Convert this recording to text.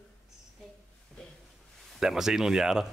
Lad mig se nogle hjerter.